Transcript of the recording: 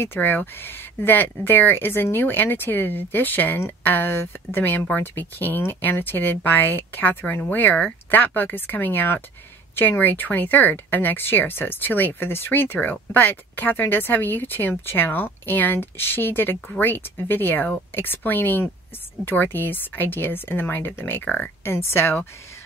Through that there is a new annotated edition of The Man Born to Be King, annotated by Katherine Ware. That book is coming out January 23rd of next year, so it's too late for this read through. But Katherine does have a YouTube channel, and she did a great video explaining Dorothy's ideas in The Mind of the Maker. And so